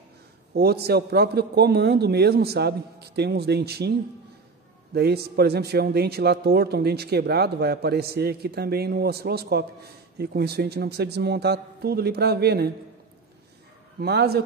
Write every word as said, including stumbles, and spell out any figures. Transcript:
Outro se é o próprio comando mesmo, sabe? Que tem uns dentinhos. Daí, se, por exemplo, se tiver um dente lá torto, um dente quebrado, vai aparecer aqui também no osciloscópio. E com isso a gente não precisa desmontar tudo ali para ver, né? Mas eu